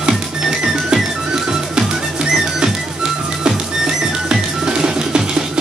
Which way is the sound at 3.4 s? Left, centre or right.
Centre.